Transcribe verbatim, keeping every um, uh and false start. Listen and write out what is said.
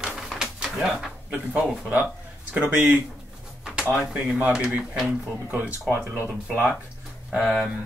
Yeah, looking forward for that. It's gonna be, I think it might be a bit painful because it's quite a lot of black. Um,